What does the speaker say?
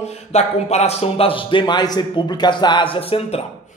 da comparação das demais repúblicas da Ásia Central.